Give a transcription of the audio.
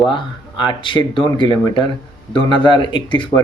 802 kilometre, 2031.